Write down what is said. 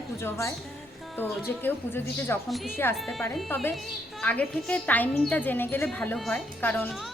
পুজো হয়, তো যে কেউ পুজো দিতে যখন খুশি আসতে পারেন। তবে আগে থেকে টাইমিংটা জেনে গেলে ভালো হয়, কারণ